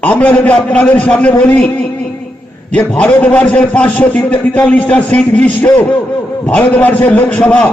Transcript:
আমরা যদি আপনাদের সামনে বলি যে ভারতবর্ষের 543টা সিট বিশিষ্ট ভারতবর্ষের লোকসভা।